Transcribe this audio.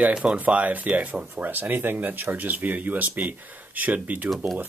The iPhone 5, the iPhone 4S, anything that charges via USB should be doable with